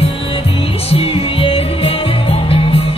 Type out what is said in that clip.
的誓言。